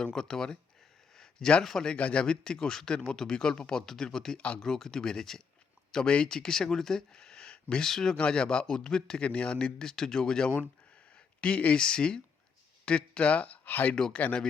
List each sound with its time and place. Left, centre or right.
0.0 s speech: centre
1.1 s a sound: centre
1.8 s speech: left
4.4 s speech: left
4.6 s speech: centre
13.7 s speech: left
13.9 s speech: centre